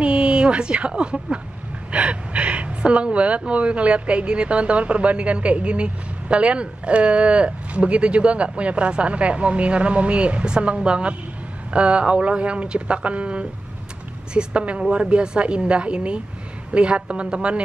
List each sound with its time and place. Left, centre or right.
0.0 s a woman's voice: right